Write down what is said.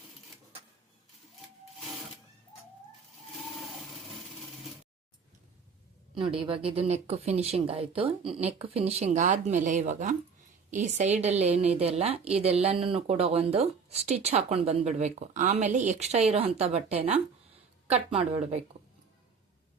ನೋಡಿ, ಇವಾಗ ಇದು ನೆಕ್ ಫಿನಿಶಿಂಗ್ ಆಯಿತು. ನೆಕ್ ಫಿನಿಶಿಂಗ್ ಆದಮೇಲೆ ಇವಾಗ ಈ ಸೈಡಲ್ಲಿ ಏನಿದೆ ಅಲ್ಲ, ಇದೆಲ್ಲನೂ ಕೂಡ ಒಂದು ಸ್ಟಿಚ್ ಹಾಕ್ಕೊಂಡು ಬಂದುಬಿಡಬೇಕು. ಆಮೇಲೆ ಎಕ್ಸ್ಟ್ರಾ ಇರೋ ಅಂಥ ಬಟ್ಟೆನ ಕಟ್ ಮಾಡಿಬಿಡಬೇಕು.